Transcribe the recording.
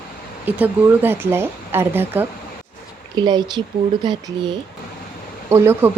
इथं गूळ घातला आहे अर्धा कप, इलायची पूड घातली आहे, ओलं खोबरं.